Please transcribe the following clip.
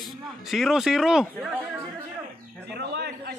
0-0. 0-1.